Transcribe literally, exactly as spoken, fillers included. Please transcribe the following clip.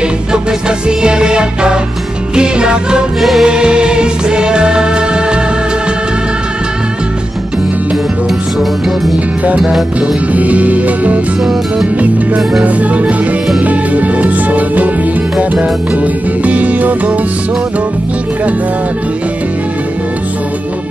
Questa sia realtà, chi la contesterà? Io non sono mica nato ieri, io non sono mica nato ieri, io non sono mica nato ieri, io non sono mica nato ieri, io non sono.